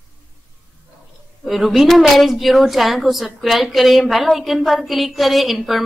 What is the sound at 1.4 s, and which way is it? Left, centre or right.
A woman's voice, centre.